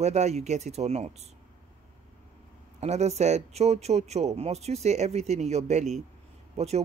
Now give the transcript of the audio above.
Whether you get it or not. Another said, "Cho, cho, cho, must you say everything in your belly? But your